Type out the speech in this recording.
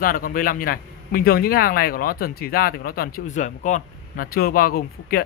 Ra được con V5 như này. Bình thường những cái hàng này của nó chuẩn chỉ ra thì của nó toàn 1,5 triệu một con, là chưa bao gồm phụ kiện.